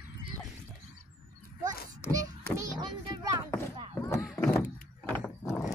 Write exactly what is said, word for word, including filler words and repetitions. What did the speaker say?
Watch this me on the roundabout.